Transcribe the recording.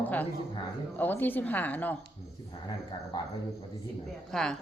ค่ะ วันที่ 15นี่ ออกวันที่ 15เนาะ 15นั่นกากบาทไว้อยู่ปฏิทินน่ะ ค่ะ